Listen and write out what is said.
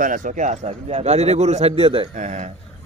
চোখে আসা কিন্তু গাড়িরে গরু সাইড দিয়ে দেয়। হ্যাঁ।